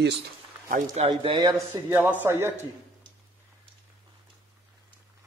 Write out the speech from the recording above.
Isso. A ideia seria ela sair aqui.